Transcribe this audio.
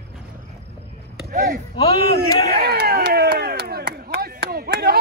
Oh, yeah! Way to